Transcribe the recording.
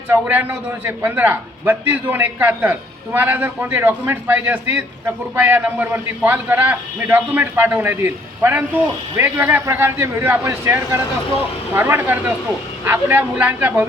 94215 32271. तुम्हाला जर कोणते डॉक्युमेंट्स पाहिजे असतील तर कृपया या नंबरवरती कॉल करा, मी डॉक्युमेंट्स पाठवण्यात येईल. परंतु वेगवेगळ्या प्रकारचे व्हिडिओ आपण शेअर करत असतो, फॉरवर्ड करत असतो. आपल्या मुलांच्या भविष्य.